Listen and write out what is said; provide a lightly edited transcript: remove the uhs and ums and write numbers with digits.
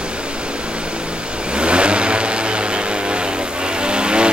(no speech)